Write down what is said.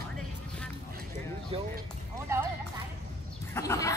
Ủa đổi rồi đánh lại.